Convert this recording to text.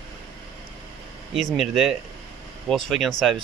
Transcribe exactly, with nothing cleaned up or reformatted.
İzmir'de Volkswagen servis.